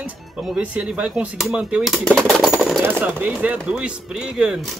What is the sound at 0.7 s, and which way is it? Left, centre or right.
Speech, centre.